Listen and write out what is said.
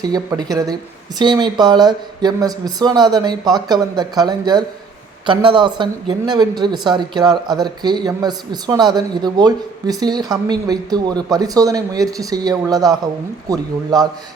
செய்யப்படுகிறது. இசையமைப்பாளர் எம்.எஸ். விஸ்வநாதனை பார்க்க வந்த கலைஞர் கண்ணதாசன் என்னவென்று விசாரிக்கிறார். அதற்கு எம்.எஸ். விஸ்வநாதன் இதுபோல் விசில், ஹம்மிங் வைத்து ஒரு பரிசோதனை முயற்சி செய்ய உள்ளதாகவும் கூறியுள்ளார்.